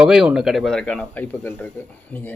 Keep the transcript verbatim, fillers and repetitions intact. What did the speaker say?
தொகை ஒன்று கிடைப்பதற்கான வாய்ப்புகள் இருக்குது. நீங்கள்.